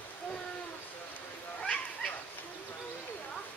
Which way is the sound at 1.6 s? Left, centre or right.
Left.